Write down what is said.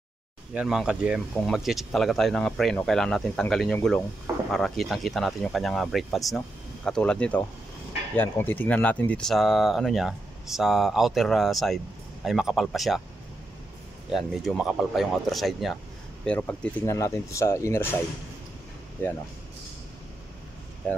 Yan mga ka-GM, kung mag-check talaga tayo ng preno, kailangan natin tanggalin yung gulong para kitang-kita natin yung kanyang brake pads, no? Katulad nito. Yan, kung titingnan natin dito sa ano niya, sa outer side ay makapal pa siya. Yan, medyo makapal pa yung outer side niya. Pero pag titingnan natin dito sa inner side, yan, oh. Yan.